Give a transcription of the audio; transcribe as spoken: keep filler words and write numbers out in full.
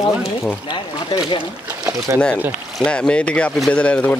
නෑ නෑ මේ ටික අපි බෙදලා එතකොට.